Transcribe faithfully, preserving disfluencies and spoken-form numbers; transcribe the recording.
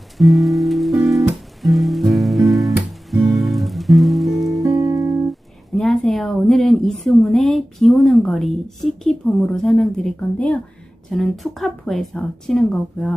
안녕하세요. 오늘은 이승훈의 비오는 거리 C키 폼으로 설명드릴 건데요. 저는 two capo에서 치는 거고요.